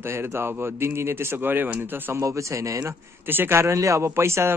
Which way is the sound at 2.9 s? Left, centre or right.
Right.